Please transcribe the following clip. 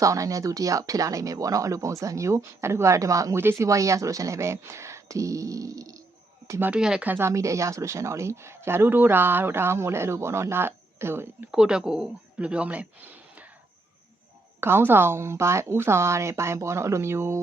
ဆောင်နိုင်တဲ့သူတယောက်ဖြစ်လာလိမ့်မယ်ပေါ့နော်အဲ့လိုပုံစံမျိုး။နောက်တစ်ခုကတော့ဒီမှာငွေကြေးစီးပွားရေးရဆိုလို့ရှိရင်လည်းပဲဒီမှာတွေ့ရတဲ့ခံစားမိတဲ့အရာဆိုလို့ရှိရင်တော့လေရာထူးတိုးတာတို့ဒါမှမဟုတ်လည်းအဲ့လိုပေါ့နော်လာဟိုကိုယ့်အတွက်ကိုဘယ်လိုပြောမလဲခေါင်းဆောင်ပိုင်းဦးဆောင်ရတဲ့ပိုင်းပေါ့နော်အဲ့လိုမျိုး။